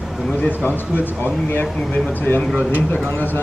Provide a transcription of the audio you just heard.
Da muss ich jetzt ganz kurz anmerken, wenn wir zu ihm gerade hintergegangen sind.